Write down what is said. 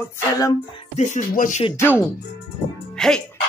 Tell them this is what you do. Hey.